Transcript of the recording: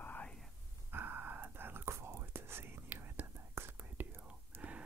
Bye, and I look forward to seeing you in the next video.